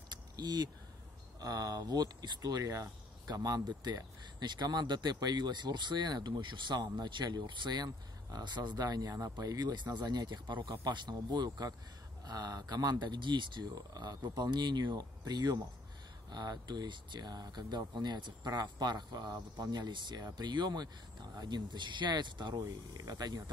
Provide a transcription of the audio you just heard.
И вот история команды Т. Значит, команда Т появилась в УРСН, я думаю, еще в самом начале УРСН создания она появилась на занятиях по рукопашному бою как команда к действию, к выполнению приемов. То есть, когда выполняются в парах, выполнялись приемы, там один защищается, второй, один.